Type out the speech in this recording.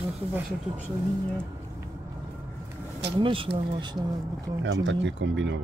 Że chyba się tu przewinie. Tak myślę właśnie, jakby to. Ja bym tak nie kombinował.